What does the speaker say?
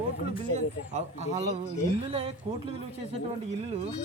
కోట్లు బిలియన్ వాళ్ళ ఇల్లులే కోట్లు విలువ చేసేటువంటి ఇల్లులు.